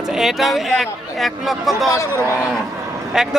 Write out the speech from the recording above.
এটা 1,10,000 একদম।